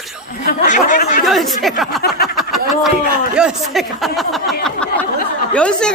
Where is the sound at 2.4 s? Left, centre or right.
Centre.